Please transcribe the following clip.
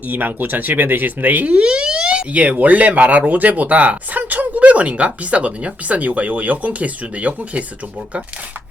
29,700원 되시겠습니다. 이게 원래 마라로제보다 3,900원인가? 비싸거든요. 비싼 이유가 요거 여권 케이스 주는데 여권 케이스 좀 볼까?